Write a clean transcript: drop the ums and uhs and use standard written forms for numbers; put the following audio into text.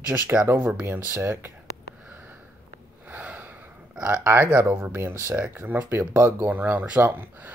Just got over being sick. I got over being sick. There must be a bug going around or something.